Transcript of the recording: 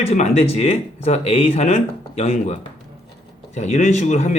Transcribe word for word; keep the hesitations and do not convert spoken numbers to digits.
주면 안 되지. 그래서 에이사는 영인 거야. 자, 이런 식으로 하면.